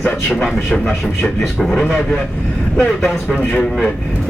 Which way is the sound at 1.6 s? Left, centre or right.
Centre.